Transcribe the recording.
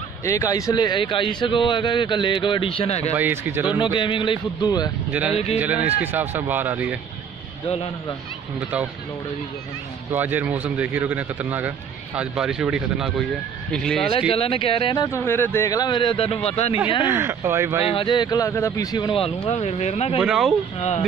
एक आइस को हैगा, एक लेक एडिशन हैगा। भाई इसकी जलन दोनों गेमिंग ਲਈ फुद्दू है। जलन इसकी साफ साफ बाहर आ रही है। जलन बताओ लोड़े दी जलन। तो आज यार मौसम देखिए कितना खतरनाक है, आज बारिश भी बड़ी खतरनाक हुई है, इसलिए इसकी जलन कह रहे हैं ना, तो फिर देख ला, मेरे तेन पता नहीं है भाई। भाई हजे 1 लाख का पीसी बनवा लूंगा फिर ना बनाओ।